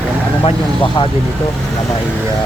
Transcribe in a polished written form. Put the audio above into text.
Kung ano man yung bahagi nito na may